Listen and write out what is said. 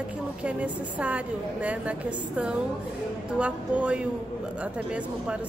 Aquilo que é necessário, né, na questão do apoio até mesmo para os